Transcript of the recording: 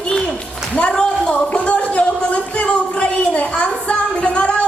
Народного художнього колективу України, ансамблю.